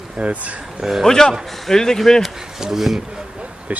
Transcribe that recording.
Evet. Hocam elindeki benim. Bugün.